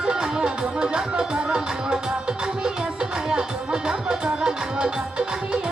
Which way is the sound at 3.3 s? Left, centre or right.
Centre.